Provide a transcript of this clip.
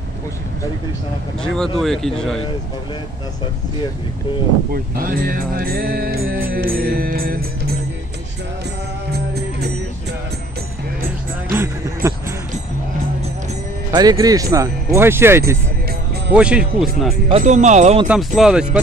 Дживадоя ки джай. Избавляет нас от всех грехов. Харе Кришна, угощайтесь. Очень вкусно. А то мало, вон там сладость.